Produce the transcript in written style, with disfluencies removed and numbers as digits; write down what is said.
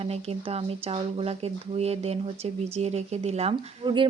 এখানে কিন্তু আমি চাউলগুলাকে ধুয়ে দেন হচ্ছে ভিজিয়ে রেখে দিলাম। মুরগির।